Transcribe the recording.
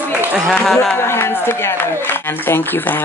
Put your hands together. And thank you for having.